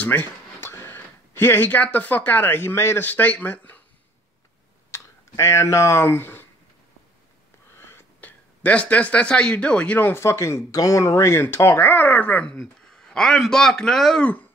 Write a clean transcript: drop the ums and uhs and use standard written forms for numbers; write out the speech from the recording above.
Me. Yeah, he got the fuck out of it. He made a statement. And that's how you do it. You don't fucking go in the ring and talk. I'm back now.